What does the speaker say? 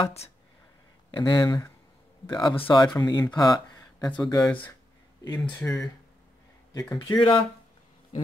And then the other side from the in part, that's what goes into your computer. And